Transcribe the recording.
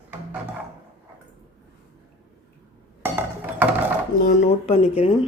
நான் நோட் பண்ணிக்கிறேன்.